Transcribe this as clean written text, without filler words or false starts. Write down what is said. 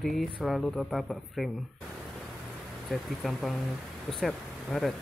Selalu tertabrak frame, jadi gampang beset baret.